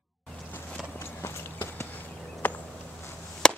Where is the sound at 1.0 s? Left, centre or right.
Left.